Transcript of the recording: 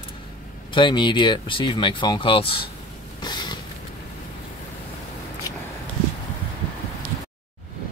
Play media, receive and make phone calls.